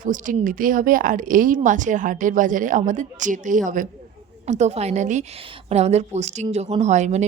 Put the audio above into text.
Posting নিতেই হবে, আর এই মাছের হাটের বাজারে আমাদের যেতেই হবে। তো ফাইনালি মানে আমাদের পোস্টিং যখন হয়, মানে।